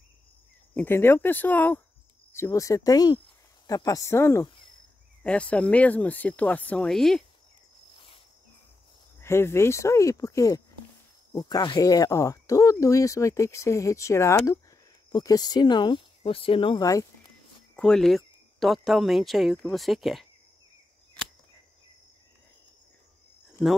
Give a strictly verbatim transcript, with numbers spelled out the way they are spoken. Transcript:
Entendeu, pessoal? Se você tem, tá passando essa mesma situação aí, revê isso aí, porque o carré, ó, tudo isso vai ter que ser retirado, porque senão você não vai colher totalmente aí o que você quer. Não.